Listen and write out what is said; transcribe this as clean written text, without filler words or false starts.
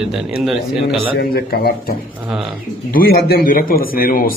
দেন Indonesian colour, যে কালারটা, হ্যাঁ, দুই হাত দিয়ে আমি দুই রাখতে পারতেছি না এরকম অবস্থা।